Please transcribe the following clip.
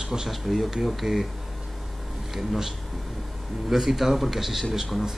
Cosas, pero yo creo que lo he citado porque así se les conoce.